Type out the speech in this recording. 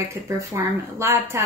I could perform lab tests.